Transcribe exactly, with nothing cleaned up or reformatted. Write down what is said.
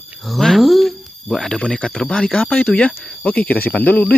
Wah, ada boneka terbalik, apa itu ya? Oke, kita simpan dulu di